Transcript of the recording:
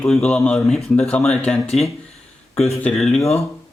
Uygulamalarım hepsinde kamera kenti gösteriliyor.